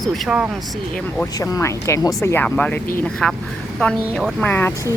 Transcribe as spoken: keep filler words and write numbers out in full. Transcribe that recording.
สู่ช่อง ซี เอ็ม โอ เชียงใหม่แกงโฮสยามวาไรตี้นะครับ ตอนนี้โอ๊ตมาที่